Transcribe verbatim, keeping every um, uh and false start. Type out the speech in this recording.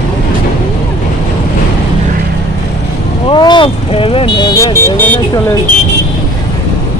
ও heaven heaven হেভেনে চলে।